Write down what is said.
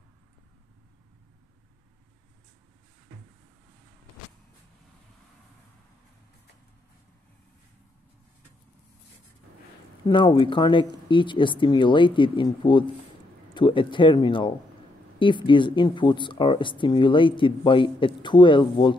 Now we connect each stimulated input to a terminal. If these inputs are stimulated by a 12-volt